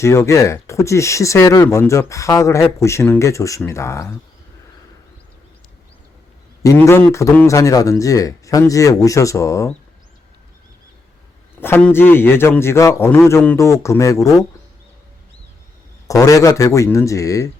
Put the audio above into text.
지역의 토지 시세를 먼저 파악을 해 보시는 게 좋습니다. 인근 부동산이라든지 현지에 오셔서 환지 예정지가 어느 정도 금액으로 거래가 되고 있는지.